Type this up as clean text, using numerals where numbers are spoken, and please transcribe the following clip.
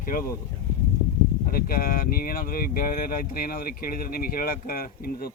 ಹೇಳ್ಬೋದು. ಅದಕ್ಕೆ ನೀವೇನಾದರೂ ಬೇರೆ ರೈತರು ಏನಾದರೂ ಕೇಳಿದರೆ ನಿಮ್ಗೆ ಹೇಳಕ್ಕೆ ನಿಮ್ಮದು.